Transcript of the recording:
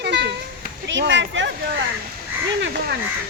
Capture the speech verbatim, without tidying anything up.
ફ્રીમાં છે હો જોવાનું. ફ્રીમાં જોવાનું છે.